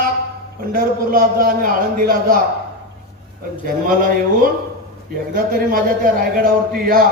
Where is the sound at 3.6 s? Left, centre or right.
Right.